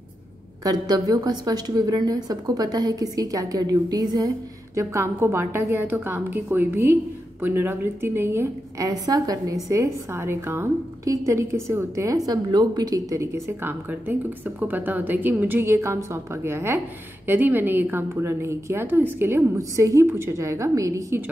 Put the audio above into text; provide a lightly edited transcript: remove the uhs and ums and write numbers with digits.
कर्तव्यों का स्पष्ट विवरण है, सबको पता है किसकी क्या क्या ड्यूटीज़ है। जब काम को बांटा गया है तो काम की कोई भी पुनरावृत्ति नहीं है। ऐसा करने से सारे काम ठीक तरीके से होते हैं, सब लोग भी ठीक तरीके से काम करते हैं, क्योंकि सबको पता होता है कि मुझे ये काम सौंपा गया है, यदि मैंने ये काम पूरा नहीं किया तो इसके लिए मुझसे ही पूछा जाएगा, मेरी ही।